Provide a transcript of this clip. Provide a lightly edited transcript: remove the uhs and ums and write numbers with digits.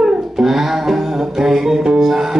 I painted.